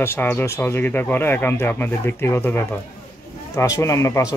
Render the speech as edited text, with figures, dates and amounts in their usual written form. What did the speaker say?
সাহায্য সহযোগিতা করা একান্ত আপনাদের ব্যক্তিগত ব্যাপার। তো আসুন আমরা পাঁচ।